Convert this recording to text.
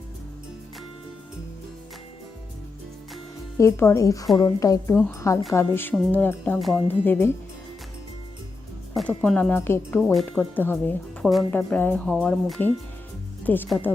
এরপর এই ফোড়নটা একটু হালকা বেশ সুন্দর একটা গন্ধ দেবে, ততক্ষণ আমাকে একটু ওয়েট করতে হবে। ফোড়নটা প্রায় হওয়ার মুখেই তেজপাতা।